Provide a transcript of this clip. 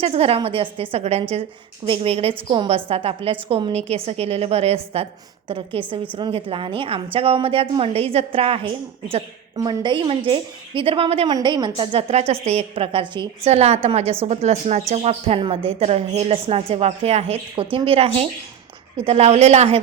घरामध्ये असते, सगळ्यांचे वेगवेगळेच कोंब असतात, आपल्याच कोंबनी केस केलेले बरे असतात. तर केस विचरून घेतला. आणि आमच्या गावामध्ये आज मंडई जत्रा आहे. मंडई म्हणजे विदर्भामध्ये मंडई म्हणतात, जत्राच असते एक प्रकारची. चला आता माझ्यासोबत लसणाच्या वाफ्यांमध्ये. तर हे लसणाचे वाफे आहेत, कोथिंबीर आहे इथं लावलेलं आहे.